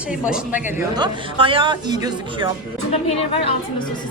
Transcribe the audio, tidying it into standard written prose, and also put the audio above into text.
Şeyin başında geliyordu. Bayağı iyi gözüküyor. İçinde peynir var, altında sosis.